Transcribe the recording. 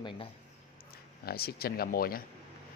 Mình đây. Đấy, xích chân gà mồi nhé.